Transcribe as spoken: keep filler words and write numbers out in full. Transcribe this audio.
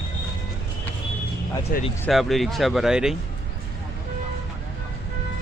આ છે રિક્ષા, આપણી રિક્ષા ભરાઈ રહી.